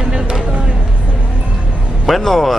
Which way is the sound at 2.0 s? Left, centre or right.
Centre.